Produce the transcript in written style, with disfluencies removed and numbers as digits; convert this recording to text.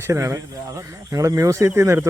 ഞങ്ങൾ മ്യൂസിയത്തിൽ നിന്ന് എടുത്തു.